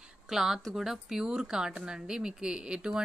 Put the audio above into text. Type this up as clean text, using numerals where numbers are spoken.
Cloth కూడా pure cotton అండి. మీకు ఎటువంటి